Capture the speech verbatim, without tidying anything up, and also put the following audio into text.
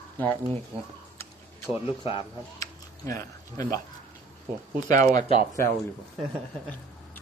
เงาะนี่ โกดลูกสามครับ เนี่ยเป็นบ่ ผู้แซวกับจอบแซวอยู่